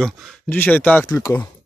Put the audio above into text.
Dzisiaj tak tylko.